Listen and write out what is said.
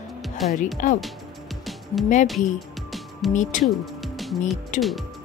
Hurry up. मैं भी, me too, me too.